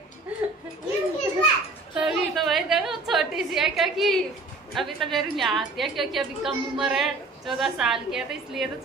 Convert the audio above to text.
तभी तो भाई देखो छोटी सी है, क्योंकि अभी तो मेरी नहीं आती है, क्योंकि अभी कम उम्र है, 14 साल की है, तो इसलिए तो।